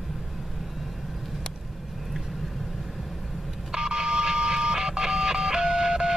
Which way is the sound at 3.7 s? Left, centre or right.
Right.